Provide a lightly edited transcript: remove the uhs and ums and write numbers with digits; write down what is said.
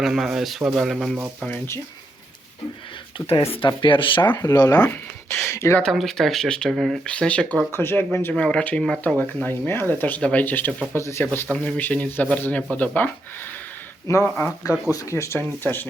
Słabe, ale mam mało pamięci. Tutaj jest ta pierwsza, Lola. I dla tamtych też jeszcze wiem, w sensie koziołek będzie miał raczej Matołek na imię, ale też dawajcie jeszcze propozycję, bo z tamtym mi się nic za bardzo nie podoba. No, a dla kuski jeszcze też nie.